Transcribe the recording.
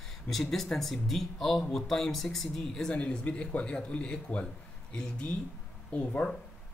مش ال distance ب d؟ آه، وال time 6 d. إذا ال speed equal إيه؟ هتقول لي equal ال d over.